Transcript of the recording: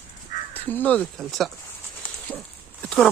ತಿನ್ನೋದು ಕೆಲಸ. ಎತ್ಕೊರ.